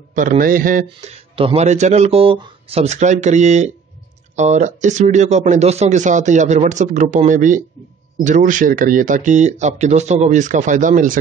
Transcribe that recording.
पर नए हैं तो हमारे चैनल को सब्सक्राइब करिए और इस वीडियो को अपने दोस्तों के साथ या फिर व्हाट्सएप ग्रुपों में भी ज़रूर शेयर करिए ताकि आपके दोस्तों को भी इसका फ़ायदा मिल सके।